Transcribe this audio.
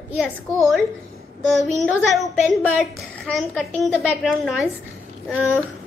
Yes, cold. The windows are open, but I am cutting the background noise.